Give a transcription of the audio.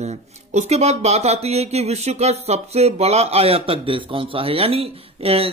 उसके बाद बात आती है कि विश्व का सबसे बड़ा आयातक देश कौन सा है, यानी।